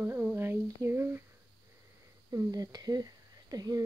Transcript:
Little eye here, and the tooth.